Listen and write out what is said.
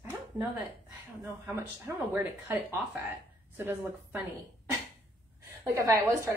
I don't know how much, I don't know where to cut it off at so it doesn't look funny. Like if I was trying